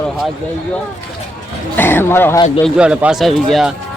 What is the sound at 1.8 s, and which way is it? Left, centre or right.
Speech, centre.